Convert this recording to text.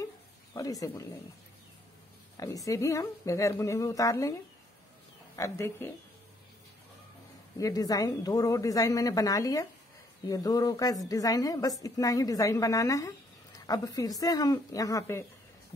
और इसे बुन लेंगे। अब इसे भी हम बगैर बुने हुए उतार लेंगे। अब देखिए ये डिजाइन, दो रो डिजाइन मैंने बना लिया। ये दो रो का डिजाइन है, बस इतना ही डिजाइन बनाना है। अब फिर से हम यहाँ पे।